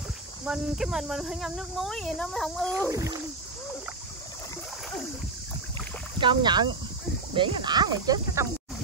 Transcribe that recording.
Mình phải ngâm nước muối vậy nó mới không ương. Công nhận biển nó đã thì chứ cái trong.